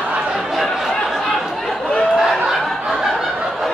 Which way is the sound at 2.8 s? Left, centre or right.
Centre.